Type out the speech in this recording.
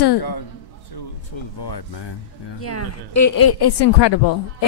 Feel the vibe, man. Yeah. Yeah, it's incredible.